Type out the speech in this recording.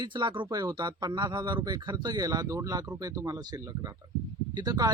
2.5 लाख रुपये होतात. 50,000 रुपये खर्च गेला, 2 लाख रुपये तुम्हाला शिल्लक राहतात. तिथं.